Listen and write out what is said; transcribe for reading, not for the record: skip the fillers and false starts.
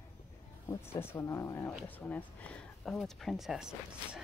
What's this one though? I want to know what this one is. Oh, it's princesses.